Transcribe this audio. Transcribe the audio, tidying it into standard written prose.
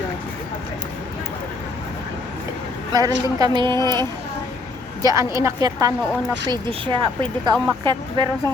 Meron din kami diyan inakyatan noon na pwede ka umakyat pero.